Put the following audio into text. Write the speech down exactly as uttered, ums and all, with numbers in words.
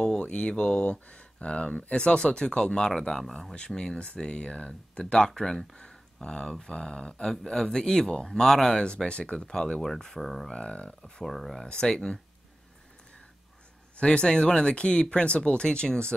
Evil. Um, it's also too called Maradhamma, which means the uh, the doctrine of, uh, of of the evil. Mara is basically the Pali word for uh, for uh, Satan. So you're saying one of the key principal teachings.